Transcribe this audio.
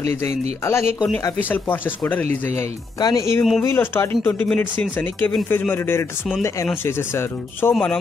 Release అయింది. అలాగే కొన్ని అఫీషియల్ పోస్టర్స్ కూడా రిలీజ్ అయ్యాయి. కానీ ఇవి మూవీలో starting 20 minutes scenes అని కెవిన్ ఫేజ్ మరియు డైరెక్టర్స్ ముందే అనౌన్స్ చేసేసారు. సో మనం